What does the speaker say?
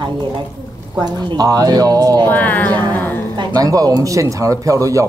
也来观礼。哎呦，难怪我们现场的票都要。